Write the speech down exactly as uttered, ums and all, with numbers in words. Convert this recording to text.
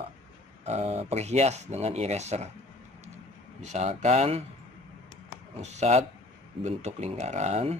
uh, perhias dengan eraser. Misalkan Ustadz bentuk lingkaran.